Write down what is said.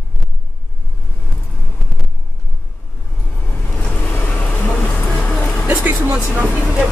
Let's go to Monty now, even though.